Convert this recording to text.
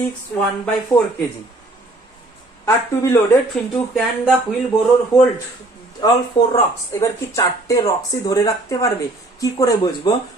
1 by 4 kg are to be loaded into. Can the wheelbarrow hold all four rocks? এবার কি চারটে রক্সই ধরে রাখতে পারবে? কি করে বুঝবো?